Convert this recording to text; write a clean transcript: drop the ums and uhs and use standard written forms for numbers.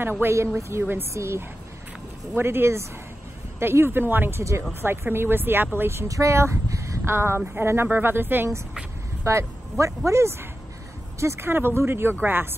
Kind of weigh in with you and see what it is that you've been wanting to do. Like for me was the Appalachian Trail and a number of other things. But what is just kind of eluded your grasp?